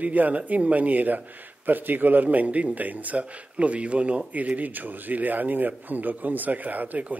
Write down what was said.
Quotidiana in maniera particolarmente intensa lo vivono i religiosi, le anime appunto consacrate con